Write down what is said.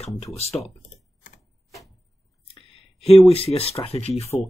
come to a stop. Here we see a strategy for